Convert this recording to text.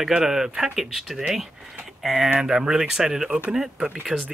I got a package today and I'm really excited to open it, but because the